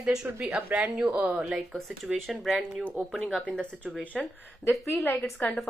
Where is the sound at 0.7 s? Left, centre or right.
Right.